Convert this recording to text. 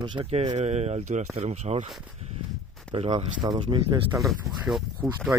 No sé a qué altura estaremos ahora, pero hasta 2000 que está el refugio justo ahí.